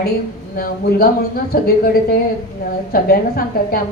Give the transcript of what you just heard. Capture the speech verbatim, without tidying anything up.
आणि मुलगा म्हणूनच सगळीकडे ते सगळ्यांना सांगतात की.